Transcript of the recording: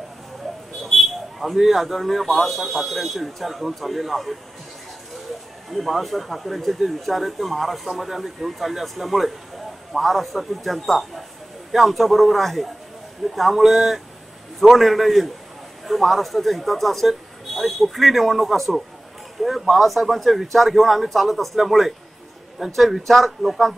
आम्ही आदरणीय बाळासाहेब ठाकरे यांचे विचार घेऊन चाललेलो आहोत आणि बाळासाहेब ठाकरे यांचे जे विचार आहेत ते महाराष्ट्रामध्ये आम्ही घेऊन चालले असल्यामुळे महाराष्ट्रातील जनता हे आमच्याबरोबर आहे आणि त्यामुळे जो निर्णय येईल तो महाराष्ट्राच्या हिताचा असेल आणि कुठली निवडणूक असो ते बाळासाहेबांचे विचार घेऊन आम्ही चालत असल्यामुळे त्यांचे विचार लोकांपर्यंत.